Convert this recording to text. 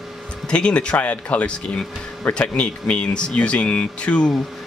Taking the triad color scheme or technique means using two